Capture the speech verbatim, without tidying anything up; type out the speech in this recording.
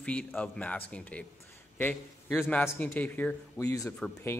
Feet of masking tape. Okay, here's masking tape here. We use it for paint.